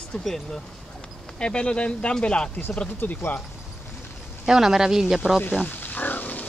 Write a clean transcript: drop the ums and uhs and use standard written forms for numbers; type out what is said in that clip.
Stupendo. È bello da ambi lati, soprattutto di qua. È una meraviglia proprio. Sì.